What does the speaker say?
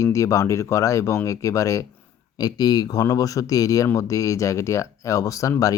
দিয়ে বাউন্ডারি করা এবং একেবারে একটি ঘনবসতি এরিয়ার মধ্যে এই জায়গাটি অবস্থান। বাড়ি।